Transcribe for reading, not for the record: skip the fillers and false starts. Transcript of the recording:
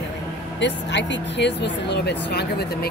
This, I think his was a little bit stronger with the mix.